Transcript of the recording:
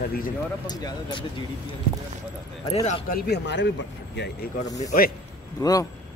Reason. Europe हम ज़्यादा करते, जीडीपी बहुत आता है। अरे यार कल भी हमारे भी फट गया एक और हमने। ओए।